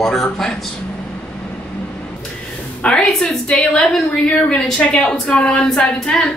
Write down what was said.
Water our plants. All right, so it's day 11. We're here. We're going to check out what's going on inside the tent.